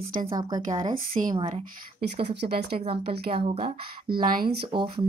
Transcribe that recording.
Resistance आपका क्या आ रहा है, सेम आ रहा है। तो इसका सबसे बेस्ट एग्जांपल क्या होगा, लाइंस ऑफ।